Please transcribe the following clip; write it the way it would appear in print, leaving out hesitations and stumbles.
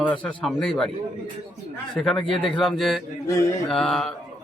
মাদ্রাসার সামনেই বাড়ি। সেখানে গিয়ে দেখলাম যে